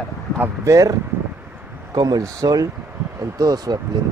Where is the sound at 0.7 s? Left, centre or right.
Right.